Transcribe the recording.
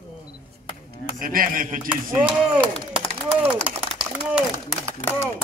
Sɛ dɛn na ɛpɛ kyɛ si.